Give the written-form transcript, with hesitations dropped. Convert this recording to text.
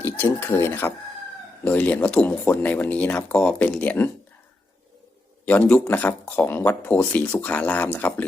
อีกเช่นเคยนะครับ โดยเหรียญวัตถุมงคลในวันนี้นะครับ ก็เป็นเหรียญ ย้อนยุคนะครับของวัดโพสีสุขารามนะครับหรือ